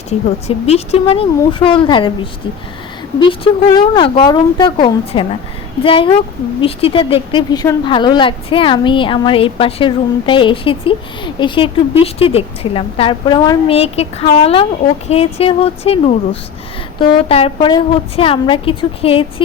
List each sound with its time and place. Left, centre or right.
0.1 s a woman's voice: left
3.2 s a woman's voice: centre